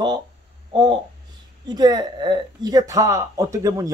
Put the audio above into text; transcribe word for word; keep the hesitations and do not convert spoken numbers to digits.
어 이게 이게 다 어떻게 보면.